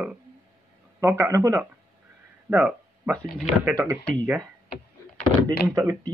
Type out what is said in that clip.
Lokak ni pulok. Dok, baso jenih tok reti ke. Dio jenih tok reti.